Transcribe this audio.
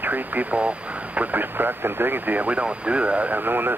Treat people with respect and dignity, and we don't do that. And then when this